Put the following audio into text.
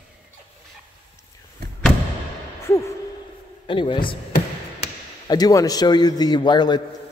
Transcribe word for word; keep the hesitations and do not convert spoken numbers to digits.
Whew. Anyways, I do want to show you the wireless,